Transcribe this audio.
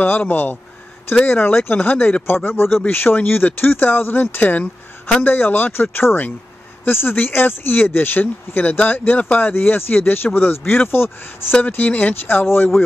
Automall. Today in our Lakeland Hyundai department, we're going to be showing you the 2010 Hyundai Elantra Touring. This is the SE edition. You can identify the SE edition with those beautiful 17-inch alloy wheels.